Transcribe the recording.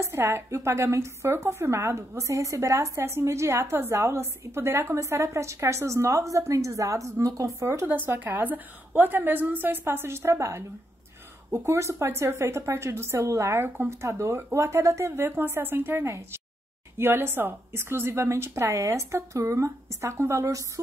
Cadastrar e o pagamento for confirmado, você receberá acesso imediato às aulas e poderá começar a praticar seus novos aprendizados no conforto da sua casa ou até mesmo no seu espaço de trabalho. O curso pode ser feito a partir do celular, computador ou até da TV com acesso à internet. E olha só, exclusivamente para esta turma está com valor